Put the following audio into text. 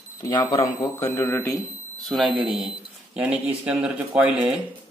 तो यहाँ पर हमको कंटिन्यूटी सुनाई दे रही है, यानी कि इसके अंदर जो कॉइल है।